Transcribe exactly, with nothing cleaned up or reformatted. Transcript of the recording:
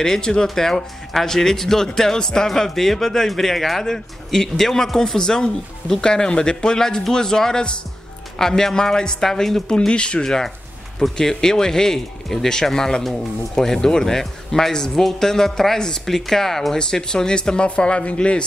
Gerente do hotel, a gerente do hotel estava bêbada, embriagada, e deu uma confusão do caramba. Depois lá de duas horas, a minha mala estava indo pro lixo já. Porque eu errei, eu deixei a mala no, no corredor, né? Mas voltando atrás, explicar, o recepcionista mal falava inglês.